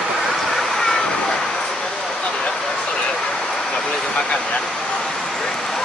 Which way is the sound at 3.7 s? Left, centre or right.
Centre.